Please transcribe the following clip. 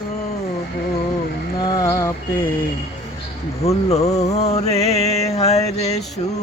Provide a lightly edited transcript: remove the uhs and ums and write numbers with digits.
না পে ভুলো রে হায় রে।